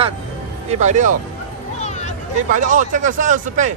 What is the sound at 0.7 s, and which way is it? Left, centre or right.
Speech, right.